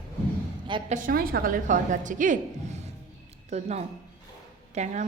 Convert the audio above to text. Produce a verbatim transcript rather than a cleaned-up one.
একটার সময় সকালের খাবার খাচ্ছি কি তো নাও ট্যাংরা।